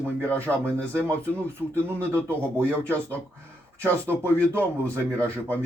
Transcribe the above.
Міражами не займався. Ну, слухайте, ну не до того, бо я вчасно повідомив за міражі.